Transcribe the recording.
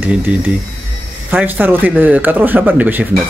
እንዴ፣ five star ሆቴል ቀጥሮች ነበር እንዴ በሼፍነት?